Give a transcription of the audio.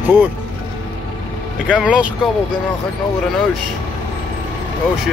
Goed. Ik heb hem losgekabbeld en dan ga ik nog weer naar huis. Oh shit.